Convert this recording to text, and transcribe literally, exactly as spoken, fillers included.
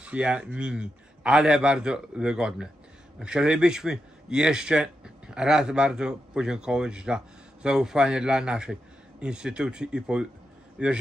Mini, ale bardzo wygodne. Chcielibyśmy jeszcze raz bardzo podziękować za zaufanie dla naszej instytucji i powierzyć.